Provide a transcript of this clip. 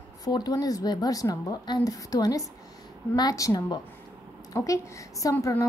Fourth one is Weber's number, and the fifth one is Mach number. Okay, some